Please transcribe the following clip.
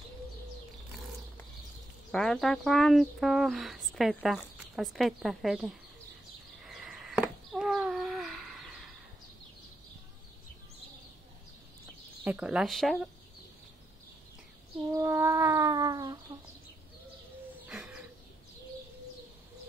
Guarda quanto. Aspetta, aspetta Fede. Ecco, lascia. Wow.